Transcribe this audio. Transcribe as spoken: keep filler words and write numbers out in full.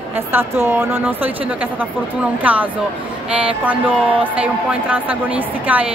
È stato, non, non sto dicendo che è stata fortuna o un caso, è quando sei un po' in trance agonistica e